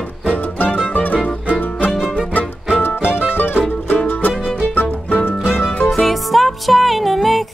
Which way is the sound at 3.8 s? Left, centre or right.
Left.